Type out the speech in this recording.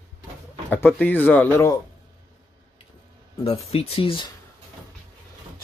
I put these little, the feetsies.